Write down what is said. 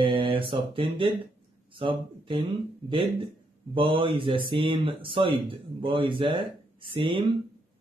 Subtended by the same side, by the same.